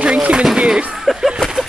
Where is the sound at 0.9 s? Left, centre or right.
Centre.